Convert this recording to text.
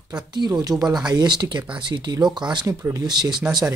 ప్రతిరోజు వాళ్ళ highest కెపాసిటీలో కార్స్ని produce చేసినా సరే.